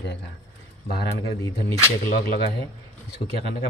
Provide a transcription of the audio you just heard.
जाएगा। बाहर आने के बाद इधर नीचे एक लॉक लगा है, इसको क्या करने का?